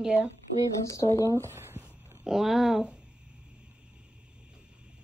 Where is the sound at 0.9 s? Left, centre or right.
Centre.